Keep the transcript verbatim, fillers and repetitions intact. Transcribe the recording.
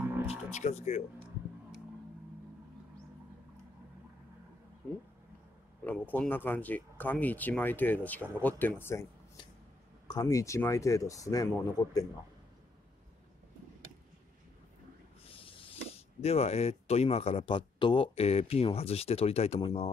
ちょっと近づけよう。ん？ほらもうこんな感じ。紙いちまい程度しか残ってません。紙いちまい程度っすね、もう残ってんの。では、えー、っと、今からパッドを、えー、ピンを外して取りたいと思います。